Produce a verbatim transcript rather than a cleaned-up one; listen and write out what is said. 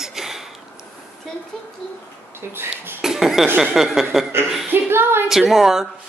Too tricky. Too tricky. Keep blowing. Two more.